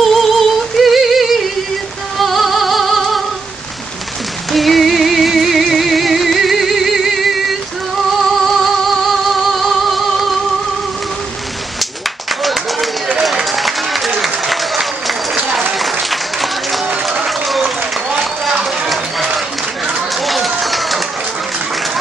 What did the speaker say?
Ita.